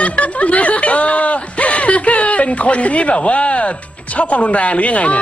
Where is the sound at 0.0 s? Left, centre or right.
Left.